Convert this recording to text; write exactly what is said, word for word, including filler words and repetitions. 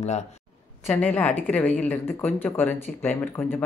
சென்னையில் அடிக்கிற வெயிலிருந்து கொஞ்சம் குறைஞ்சி கிளைமேட் கொஞ்சமாக.